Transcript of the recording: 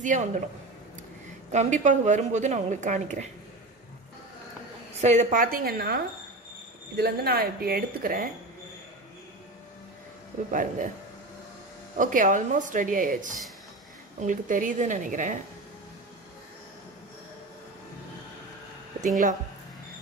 ஈஸியாக வந்துடும். கம்பிப்பாகு வரும்போது நான் உங்களுக்கு காணிக்கிறேன். ஸோ இதை பார்த்தீங்கன்னா இதுலேருந்து நான் இப்படி எடுத்துக்கிறேன். இப்போ பாருங்கள், okay, almost ready ஆயாச்சு. உங்களுக்கு தெரியுதுன்னு நினைக்கிறேன். பார்த்தீங்களா?